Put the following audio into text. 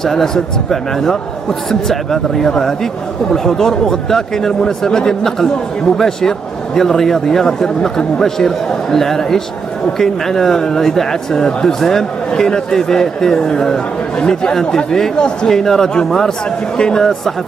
على تتبع معنا وتستمتع بهذه الرياضة هذه وبالحضور. وغدا كاينه المناسبة ديال النقل المباشر ديال الرياضية، غدير النقل المباشر للعرائش، وكاين معنا إذاعة دوزيم، كاينه TV ميدي ان TV، كاينه راديو مارس، كاينه الصحافة.